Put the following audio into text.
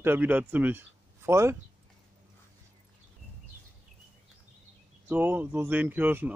Da wieder ziemlich voll. So sehen Kirschen